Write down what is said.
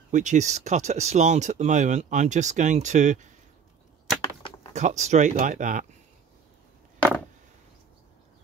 which is cut at a slant at the moment, I'm just going to cut straight like that.